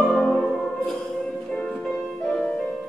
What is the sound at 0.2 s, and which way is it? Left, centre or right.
Music, centre.